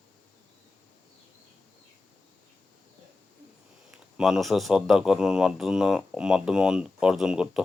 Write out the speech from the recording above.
মানুষের শ্রদ্ধা কর্মের মাধ্যমে অর্জন করতে।